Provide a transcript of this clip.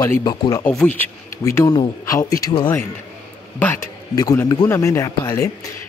Waliiba kura, of which we don't know how it will end. But Miguna Miguna ameenda pale.